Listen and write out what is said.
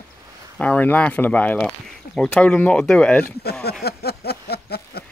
Aaron laughing about it, look. I told him not to do it, Ed.